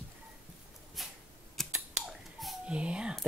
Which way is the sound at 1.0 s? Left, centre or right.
Centre.